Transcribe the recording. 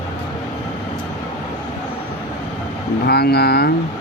ভাঙা।